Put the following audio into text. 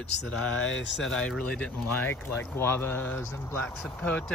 That I said I really didn't like guavas and black sapote.